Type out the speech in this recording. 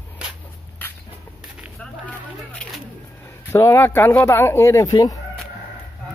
Soro ngakan kok ta' ngèrèm, Vin.